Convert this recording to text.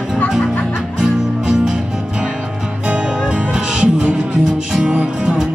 She worked the girl, she worked the.